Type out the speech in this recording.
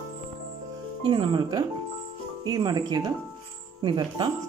ഇനി നമ്മൾക്ക് ഈ മടക്കിയത് നിവർത്താം.